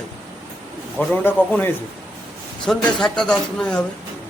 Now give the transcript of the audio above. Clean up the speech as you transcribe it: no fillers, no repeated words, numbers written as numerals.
ঘটনাটা কখন হয়েছে? সন্ধ্যে 7টা 10 15 হবে।